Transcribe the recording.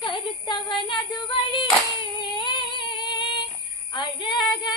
കരുത്തവനതുവഴിയേ. Azhaka.